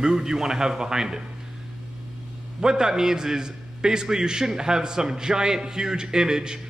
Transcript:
Mood you want to have behind it. What that means is basically you shouldn't have some giant, huge image.